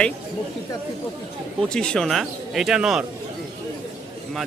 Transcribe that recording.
2500 না? এটা নর।